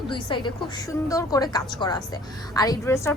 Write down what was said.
দুই সাইডে খুব সুন্দর করে কাজ করা আছে। আর এই ড্রেসটার